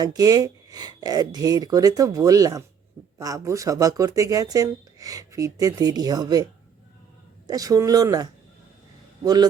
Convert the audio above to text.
আগে ঢের করে তো বললাম, বাবু সভা করতে গেছেন, ফিরতে দেরি হবে। তা শুনলো না, বলল।